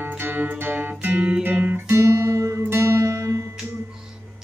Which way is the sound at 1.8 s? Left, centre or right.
Right.